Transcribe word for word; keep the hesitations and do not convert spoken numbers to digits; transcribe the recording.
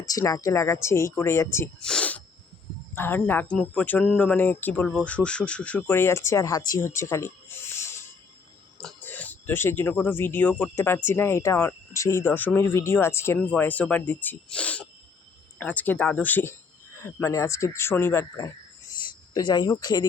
নাকে লাগাচ্ছি, এই করে যাচ্ছি। আর নাক মুখ প্রচণ্ড মানে কি বলবো সুরসুর সুরসুর করে যাচ্ছে, আর হাঁচি হচ্ছে খালি। তো সেই জন্য কোনো ভিডিও করতে পারছি না। এটা সেই দশমীর ভিডিও, আজকে আমি ভয়েস ওভার দিচ্ছি। আজকে দ্বাদশী, মানে আজকে শনিবার প্রায়। তো যাই হোক, এদিকে।